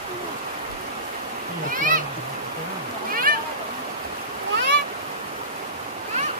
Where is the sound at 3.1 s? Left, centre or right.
Right.